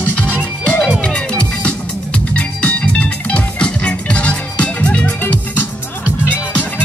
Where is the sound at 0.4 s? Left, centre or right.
Left.